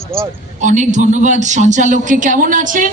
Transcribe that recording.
অনেক ধন্যবাদ সঞ্চালককে। কেমন আছেন?